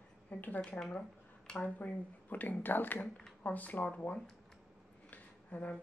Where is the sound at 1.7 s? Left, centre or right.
Left.